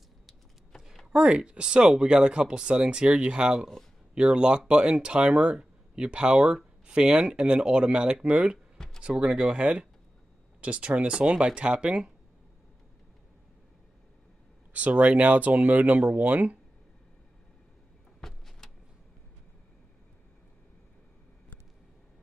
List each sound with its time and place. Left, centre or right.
0.3 s a sound: centre
1.1 s speech: centre
8.7 s a sound: centre
9.0 s speech: centre
14.7 s speech: right
18.2 s vehicle: centre